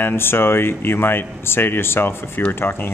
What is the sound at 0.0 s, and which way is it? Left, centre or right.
Speech, left.